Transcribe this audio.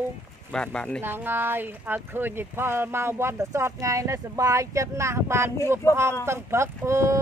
បាទបាទនេះ ហ្នឹងហើយឲ្យឃើញផលមកវត្តសតថ្ងៃនេះសប្បាយចិត្តណាស់បានជួបព្រះអង្គទាំងព្រឹកអើ។